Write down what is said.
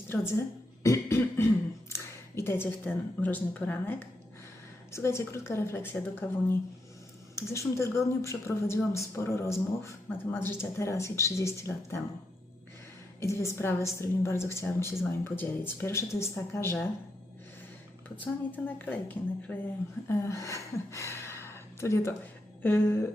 Drodzy, witajcie w ten mroźny poranek. Słuchajcie, krótka refleksja do kawuni. W zeszłym tygodniu przeprowadziłam sporo rozmów na temat życia teraz i 30 lat temu. I dwie sprawy, z którymi bardzo chciałabym się z Wami podzielić. Pierwsza to jest taka, że po co oni te naklejki naklejają? To nie to.